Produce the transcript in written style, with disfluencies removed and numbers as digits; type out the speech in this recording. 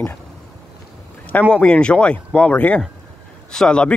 And what we enjoy while we're here. So I love you.